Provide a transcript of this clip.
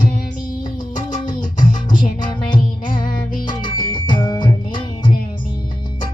క్షణమైన వీడిపోలేదని.